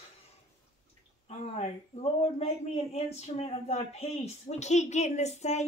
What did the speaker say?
All right. Lord, make me an instrument of thy peace. We keep getting this same.